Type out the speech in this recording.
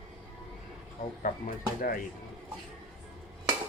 เขากลับมาใช้ได้อีก